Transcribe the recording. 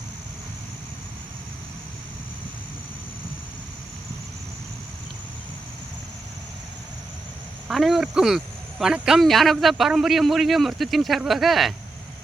அனைவருக்கும் வணக்கம். ஞானபதா பாரம்பரிய மூலிகை மருத்துவத்தின் சார்பாக.